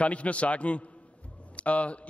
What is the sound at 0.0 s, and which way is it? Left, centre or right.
A man's voice, left.